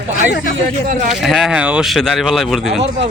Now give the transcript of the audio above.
হ্যাঁ হ্যাঁ, অবশ্যই দাঁড়িপাল্লায় ভোট দিবেন।